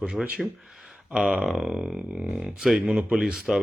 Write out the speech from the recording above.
Споживачів, а цей монополіст ставить.